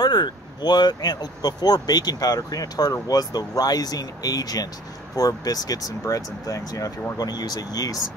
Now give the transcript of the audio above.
Tartar was, and before baking powder, cream of tartar was the rising agent for biscuits and breads and things, you know, if you weren't going to use a yeast.